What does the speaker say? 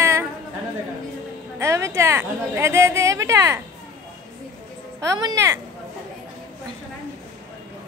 ओ बेटा, ए दे दे बेटा, ओ मुन्ना।